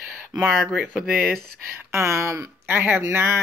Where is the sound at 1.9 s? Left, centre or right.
Right.